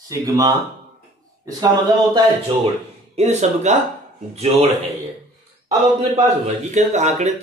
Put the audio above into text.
Sigma, इसका मतलब होता है जोड़, इन सब का जोड़ है ये। अब अपने पास वर्गीकृत आंकड़े।